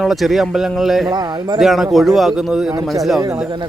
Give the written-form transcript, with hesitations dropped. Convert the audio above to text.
ചെറിയ അമ്പലങ്ങളിലെ ഇതാണ് ഒഴിവാക്കുന്നത് എന്ന് മനസ്സിലാവുന്നില്ല.